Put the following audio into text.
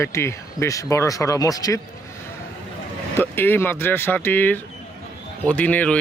একটি বেশ বড় সড়ো মসজিদ। তো এই মাদ্রাসাটির অধীনে রয়েছে।